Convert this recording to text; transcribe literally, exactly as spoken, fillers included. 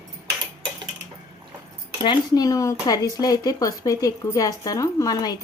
Friends, నేను కర్రీస్లో అయితే పసుపు అయితే ఎక్కువగా వేస్తాను. మనం అయితే.